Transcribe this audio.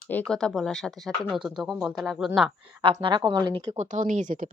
এই কথা বলার সাথে সাথে নতুন তখন বলতে লাগলো, না, আপনারা কমলিনীকে কোথাও নিয়ে যেতে।